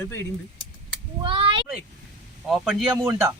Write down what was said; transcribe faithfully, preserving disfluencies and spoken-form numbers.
പേടിയുണ്ട്. ഓപ്പൺ ചെയ്യാൻ പോകണ്ട.